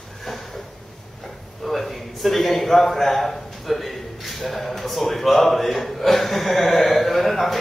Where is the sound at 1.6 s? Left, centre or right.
Centre.